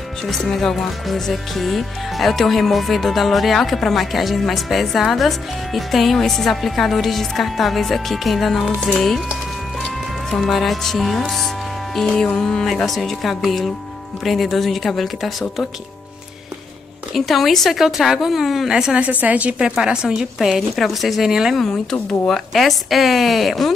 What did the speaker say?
Deixa eu ver se tem mais alguma coisa aqui. Aí eu tenho o removedor da L'Oreal, que é pra maquiagens mais pesadas. E tenho esses aplicadores descartáveis aqui, que ainda não usei. São baratinhos. E um negocinho de cabelo, um prendedorzinho de cabelo que tá solto aqui. Então, isso é que eu trago nessa necessaire de preparação de pele, pra vocês verem, ela é muito boa. É um